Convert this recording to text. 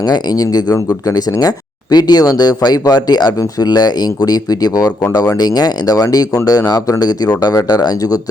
Engine ground good கண்டிஷனுங்க. PTO வந்து 540 RPM ஸ்பீடில் இயங்கக்கூடிய பிடிஓ பவர் கொண்ட வண்டிங்க. இந்த வண்டியை கொண்டு 42 கத்தி ரோட்டாவேட்டர், 5 கொத்து.